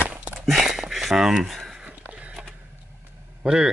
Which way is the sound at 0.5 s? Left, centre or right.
Centre.